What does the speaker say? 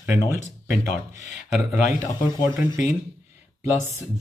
Reynolds pentad. Right upper quadrant pain plus